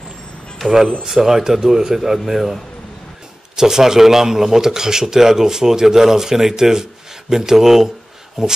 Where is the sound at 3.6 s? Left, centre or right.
Centre.